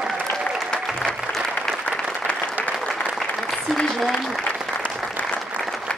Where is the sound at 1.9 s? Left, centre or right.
Centre.